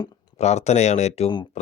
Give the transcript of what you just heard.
പ്രാർത്ഥനയാണ് ഏറ്റവും.